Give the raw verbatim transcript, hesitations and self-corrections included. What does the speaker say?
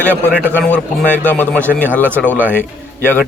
पर्यटकांवर पुन्हा एकदा मधमाशांनी हल्ला चढवला आहे. या.